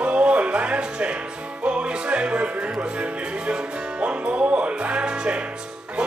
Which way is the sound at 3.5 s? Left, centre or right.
Right.